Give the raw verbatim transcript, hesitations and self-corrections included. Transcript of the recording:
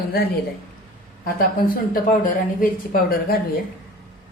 झालेलं आहे. आता आपण सुंठ पावडर आणि वेलची पावडर घालूया.